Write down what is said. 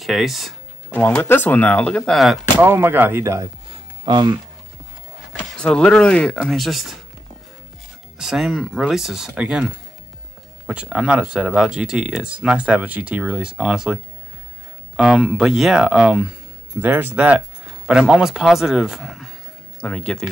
Case, along with this one now. Look at that. Oh my god, he died. So literally, I mean, it's just same releases again, which I'm not upset about. GT, it's nice to have a GT release, honestly. But yeah, there's that. But I'm almost positive. Let me get these.